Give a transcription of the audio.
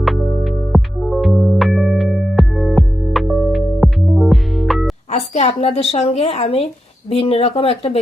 আজকে আপনাদের সঙ্গে আমি ভিন্ন রকম একটা।